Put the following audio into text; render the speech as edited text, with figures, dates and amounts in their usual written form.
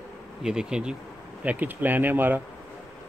ये देखें जी, package plan है हमारा।